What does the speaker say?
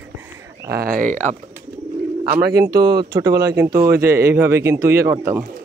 আমরা কিন্তু ছোটোবেলায় কিন্তু ওই যে এইভাবে কিন্তু ইয়ে করতাম।